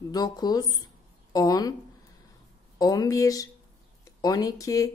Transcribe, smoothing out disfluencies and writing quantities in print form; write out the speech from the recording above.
9, 10, 11, 12.